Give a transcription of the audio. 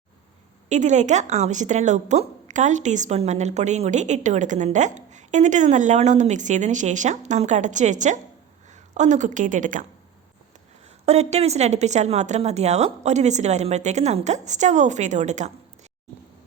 ഇതിലേക്ക് ആവശ്യത്തിനുള്ള ഉപ്പും 1/4 ടീസ്പൂൺ മഞ്ഞൾപ്പൊടിയും കൂടി ഇട്ട് കൊടുക്കുന്നുണ്ട്. എന്നിട്ടിത് നല്ലവണ്ണം ഒന്ന് മിക്സ് ചെയ്തതിന് ശേഷം നമുക്ക് അടച്ചു വെച്ച് ഒന്ന് കുക്ക് ചെയ്തെടുക്കാം. ഒരൊറ്റ വിസിലടുപ്പിച്ചാൽ മാത്രം മതിയാവും. ഒരു വിസിൽ വരുമ്പോഴത്തേക്ക് നമുക്ക് സ്റ്റവ് ഓഫ് ചെയ്ത് കൊടുക്കാം.